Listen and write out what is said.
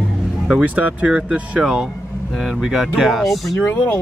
But we stopped here at this Shell and we got gas. Door open. You're a little